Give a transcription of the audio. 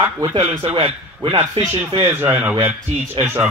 We tell him, so we're not fishing for Ezra, you know, we are teach Ezra.